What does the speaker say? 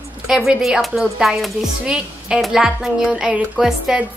Everyday upload tayo this week. And lahat ng yun ay requested.